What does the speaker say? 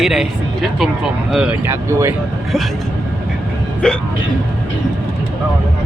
ใด สีส้ม เออจักอยู่เว้ย เราออกเดินทาง